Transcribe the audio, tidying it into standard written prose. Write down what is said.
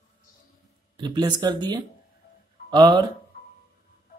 Replace कर दिए और।